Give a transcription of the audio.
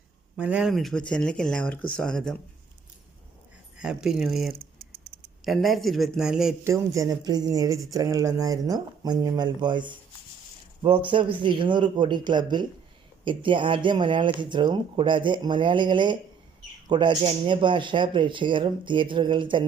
Malayalam info ചാനലിലേക്ക് എല്ലാവർക്കും സ്വാഗതം. Happy new year. 2024-ലെ ഏറ്റവും ജനപ്രീതി നേടിയ ചിത്രങ്ങളിലൊന്നായിരുന്നു മഞ്ഞുമ്മൽ ബോയ്സ്. ബോക്സ് ഓഫീസിൽ 200 കോടി ക്ലബിൽ എത്തിയ ആദ്യ മലയാള ചിത്രവും കൂടാതെ മലയാളികളെ കൂടാതെ അന്യഭാഷാ പ്രേക്ഷകരും തിയേറ്ററുകളിൽ തന്നെ.